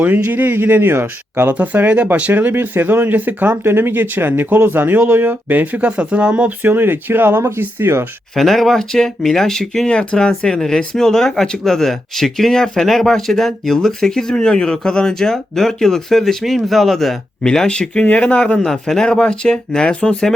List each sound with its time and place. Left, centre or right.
0.0 s speech: right
3.6 s speech: right
5.8 s speech: right
6.6 s speech: right
8.4 s speech: centre
17.4 s speech: centre
18.6 s speech: centre